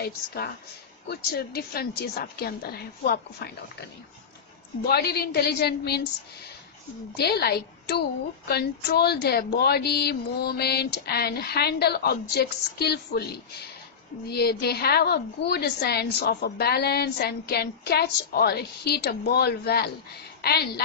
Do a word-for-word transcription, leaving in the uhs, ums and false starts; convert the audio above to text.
Types का कुछ different चीज आपके अंदर है, वो आपको find out करनी है। Bodily intelligent means they like to control their body movement and handle objects skillfully. Yeah, they have a good sense of a balance and can catch or hit a ball well and.